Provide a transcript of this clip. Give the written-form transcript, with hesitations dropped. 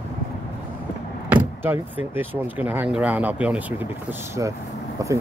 Don't think this one's going to hang around, I'll be honest with you, because I think